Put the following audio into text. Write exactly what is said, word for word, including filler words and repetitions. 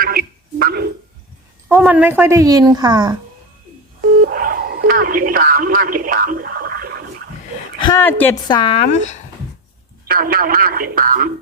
โอ้มันไม่ค่อยได้ยินค่ะ ห้าสิบสามห้าสิบสาม ห้าเจ็ดสาม ใช่ใช่ห้าสิบสาม